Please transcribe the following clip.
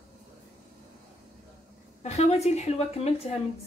اخواتي الحلوة كملتها من.